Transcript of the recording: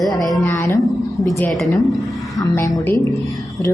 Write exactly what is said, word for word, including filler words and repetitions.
അതായത് ഞാനും ബിജേട്ടനും അമ്മയും കൂടി ഒരു.